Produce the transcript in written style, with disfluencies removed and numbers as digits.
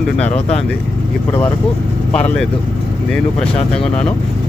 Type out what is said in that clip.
2:30 అవుతుంది. ఇప్పటి వరకు పర్లేదు, నేను ప్రశాంతంగా ఉన్నాను.